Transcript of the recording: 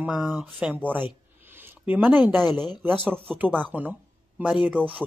Fɛn bɔra yen. U ye mana in dayɛlɛ, o y'a sɔrɔ foto b'a kɔnɔ, marié dɔw foto.